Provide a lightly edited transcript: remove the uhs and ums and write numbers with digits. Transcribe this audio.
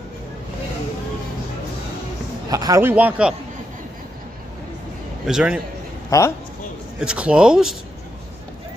How do we walk up? Is there any... Huh? It's closed. It's closed?